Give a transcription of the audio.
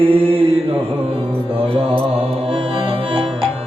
দয়া।